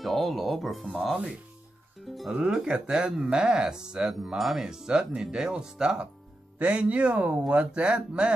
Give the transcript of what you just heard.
All over Famali. "Look at that mess," said Mommy. Suddenly they all stopped. They knew what that meant.